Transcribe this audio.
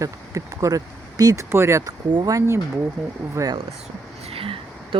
підпорядковані Богу Велесу.